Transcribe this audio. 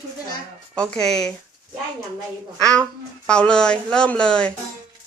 โอเค ย่ายยำอะไรอยู่ เอาเป่าเลย เริ่มเลย